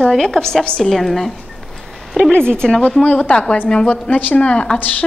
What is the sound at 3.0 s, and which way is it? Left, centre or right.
A woman's voice, left.